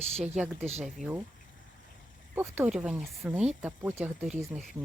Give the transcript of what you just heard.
Як дежавю, повторювані сни та потяг до різних.